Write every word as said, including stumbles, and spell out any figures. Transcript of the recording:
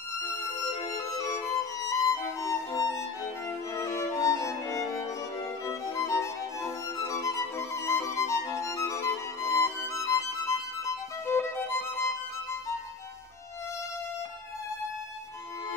(no speech)